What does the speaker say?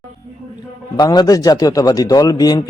বাংলাদেশ জাতীয়তাবাদী দল বিএনপি।